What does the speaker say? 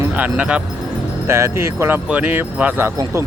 อันนะครับ แต่ที่กัวลาลัมเปอร์นี่ภาษากวางตุ้ง